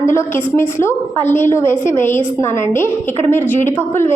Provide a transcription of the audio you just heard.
అందులో కిస్మిస్లు, పల్లీలు వేసి వేయిస్తున్నానండి. ఇక్కడ మీరు జీడిపప్పులు